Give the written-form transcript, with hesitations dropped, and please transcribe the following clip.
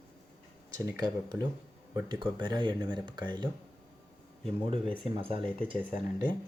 శనక్కాయ పప్పులు, ఒట్టి కొబ్బరి, ఎండుమిరపకాయలు ఈ మూడు వేసి మసాలా అయితే చేశానండి.